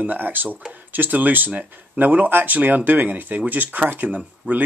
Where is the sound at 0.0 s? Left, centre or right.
Right.